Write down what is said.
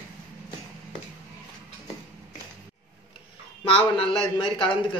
மாவை நல்லா இது மாதிரி கலந்துக்க.